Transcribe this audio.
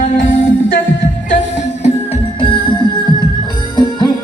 น เจ็ดเจ็ด